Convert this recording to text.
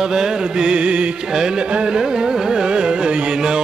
Verdik el ele yine.